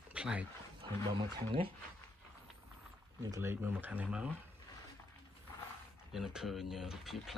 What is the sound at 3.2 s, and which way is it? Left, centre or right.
Speech, centre.